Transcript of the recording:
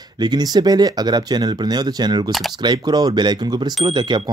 लेकिन इससे पहले अगर आप चैनल पर नए हो तो चैनल को सब्सक्राइब करो और बेल आइकन को प्रेस करो ताकि आपको।